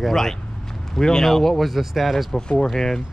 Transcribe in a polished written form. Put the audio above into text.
Right. We don't know what was the status beforehand.